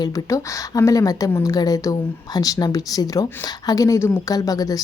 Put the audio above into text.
ಹೇಳ್ಬಿಟ್ಟು ಆಮೇಲೆ ಮತ್ತೆ ಮುಂದ್ಗಡೆದು ಹಂಚನ್ನ ಬಿಡಿಸಿದ್ರು. ಹಾಗೆಯೇ ಇದು ಮುಕ್ಕಾಲು ಭಾಗದಷ್ಟು.